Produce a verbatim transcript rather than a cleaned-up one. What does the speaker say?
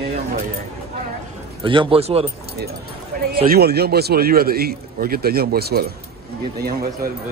A young boy, yeah. A young boy sweater? Yeah. So you want a young boy sweater, you rather eat or get that young boy sweater? You get the young boy sweater, but.